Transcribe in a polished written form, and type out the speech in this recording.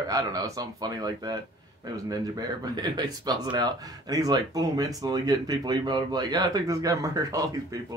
I don't know, something funny like that. It was Ninja Bear, but anyway, he spells it out. And he's like, boom, instantly getting people emailing him like, yeah, I think this guy murdered all these people.